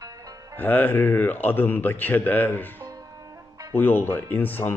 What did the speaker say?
Her adımda keder. Bu yolda insan.